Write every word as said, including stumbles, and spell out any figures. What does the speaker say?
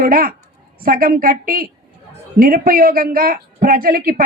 కూడా సగం కట్టి నిరుపయోగంగా ప్రజలకి.